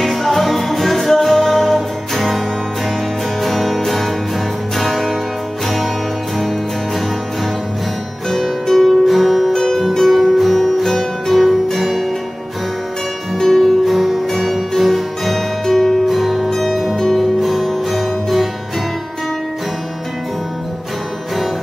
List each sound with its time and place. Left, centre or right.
0.1 s music: centre
3.4 s music: centre
8.3 s music: centre
8.8 s music: centre
9.5 s music: centre
10.0 s music: centre
13.6 s music: centre
14.8 s harpsichord: centre
15.7 s music: centre
16.4 s music: centre